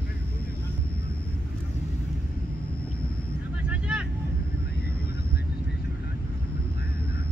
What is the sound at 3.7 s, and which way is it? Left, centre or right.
Vehicle, centre.